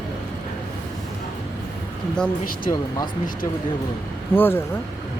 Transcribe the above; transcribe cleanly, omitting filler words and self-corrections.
দাম মিষ্টি হবে, মাছ মিষ্টি হবে দেখে বলুন। বোঝা যায় না।